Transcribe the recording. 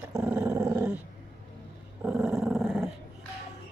(no speech)